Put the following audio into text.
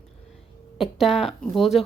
একটা বউ।